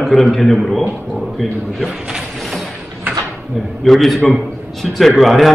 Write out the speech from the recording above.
그런 개념으로 되어 있는 거죠. 네, 여기 지금 실제 그 아래.